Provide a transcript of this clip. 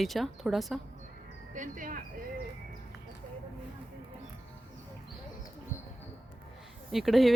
थोडासा. इकडे हे.